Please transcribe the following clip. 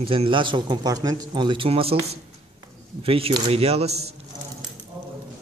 Then lateral compartment, only two muscles, brachioradialis.